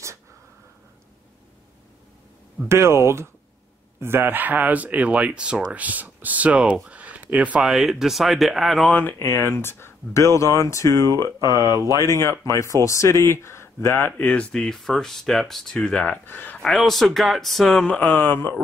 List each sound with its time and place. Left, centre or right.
2.7 s speech: right
7.6 s speech: centre
9.2 s speech: left
11.3 s speech: right
11.9 s speech: left
14.0 s speech: left
16.6 s speech: centre
17.8 s speech: centre